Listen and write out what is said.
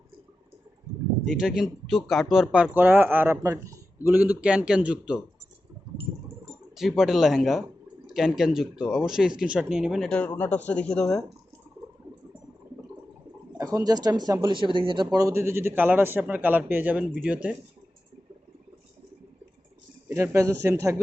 এটা কিন্তু কাটোয়ার পার করা, আর আপনার এগুলো কিন্তু can can যুক্ত, থ্রি পার্টের লেহেঙ্গা, can can যুক্ত। অবশ্যই স্ক্রিনশট নিয়ে নেবেন। এটার ওনা টপসটা দেখিয়ে দেবো। হ্যাঁ, এখন জাস্ট আমি স্যাম্পল হিসেবে দেখছি, এটা পরবর্তীতে যদি কালার আসে আপনার কালার পেয়ে যাবেন ভিডিওতে। এটার প্রাইসও সেম থাকবে।